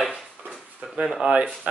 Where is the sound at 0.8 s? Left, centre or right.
Right.